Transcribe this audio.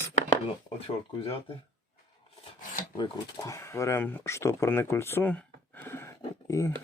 Потрібно отвертку взяти, викрутку. Беремо штопорне кольцо і.